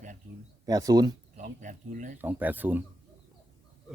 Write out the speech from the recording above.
80 80 280เลย 280